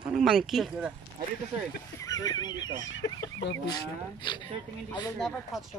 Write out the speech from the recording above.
Parang monkey. Ah, dito, sir. Sir, tingin dito. One. Sir, tingin dito. I will never touch your